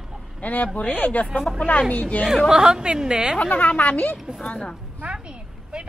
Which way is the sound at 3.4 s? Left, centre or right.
Left.